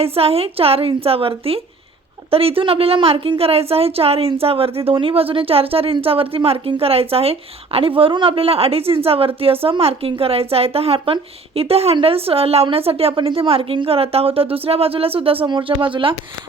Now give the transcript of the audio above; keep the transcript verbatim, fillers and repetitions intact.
आहे चार इंचावरती. तर इथून आपल्याला मार्किंग करायचं आहे चार इंचावरती, दोन्ही बाजूने चार चार इंचावरती मार्किंग करायचं आहे आणि वरून आपल्याला अडीच इंचावरती असं मार्किंग करायचं आहे. तर आपण इथे हँडल्स लावण्यासाठी आपण इथे मार्किंग करत आहोत. तर दुसऱ्या बाजूला सुद्धा समोरच्या बाजूला.